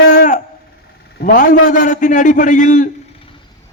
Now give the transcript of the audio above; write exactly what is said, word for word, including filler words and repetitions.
வாழ்வாதாரத்தின் அடிப்படையில்.